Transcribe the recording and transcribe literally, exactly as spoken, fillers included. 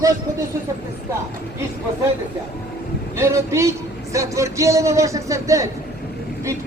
Господа Ісуса Христа і спасетеся. Не робіть затверділими ваших сердець.